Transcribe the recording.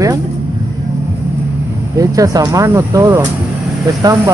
Vean, hechas a mano todo. Están.